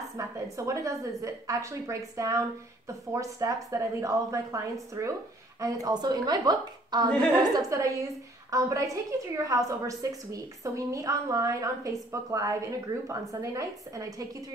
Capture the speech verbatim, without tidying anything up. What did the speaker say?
Method. So what it does is it actually breaks down the four steps that I lead all of my clients through, and it's also in my book, um, the four steps that I use. Um, but I take you through your house over six weeks. So we meet online on Facebook Live in a group on Sunday nights, and I take you through